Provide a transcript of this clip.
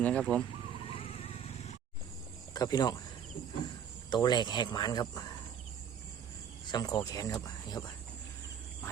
นะครับผม ครับพี่น้อง โตแรกแหกหมานครับ ซ้ำคอแขนครับนี่ครับ